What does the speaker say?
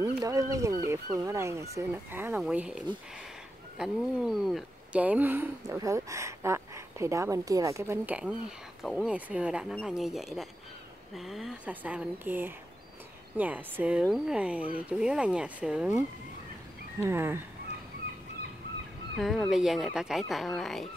Đối với dân địa phương ở đây ngày xưa nó khá là nguy hiểm, đánh chém đủ thứ đó. Thì đó, bên kia là cái bến cảng cũ ngày xưa đó, nó là như vậy đó. Đó, xa xa bên kia nhà xưởng rồi, chủ yếu là nhà xưởng. Đó, mà bây giờ người ta cải tạo lại.